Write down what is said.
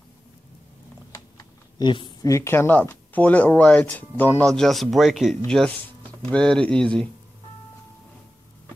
If you cannot pull it right, do not just break it, just very easy.